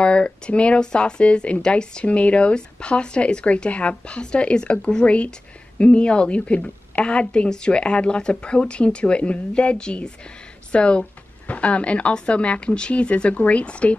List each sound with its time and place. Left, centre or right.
0.0 s speech: left